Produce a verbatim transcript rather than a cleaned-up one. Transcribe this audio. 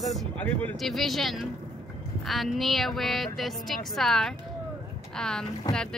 division and near where the sticks are um, that the